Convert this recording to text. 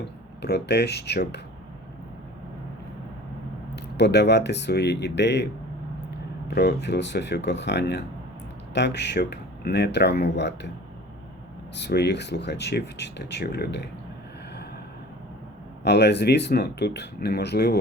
Про те, щоб подавати свої ідеї про філософію кохання так, щоб не травмувати своїх слухачів, читачів, людей. Але, звісно, тут неможливо.